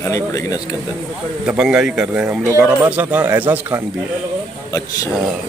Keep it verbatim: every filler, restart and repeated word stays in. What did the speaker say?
दिखानी पड़ेगी ना इसके अंदर। दबंगाई कर रहे हैं हम लोग और हमारे साथ हाँ एजाज खान भी है। अच्छा।